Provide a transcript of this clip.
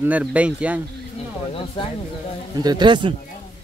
Tener 20 años. Entre 2 años. Entre 3.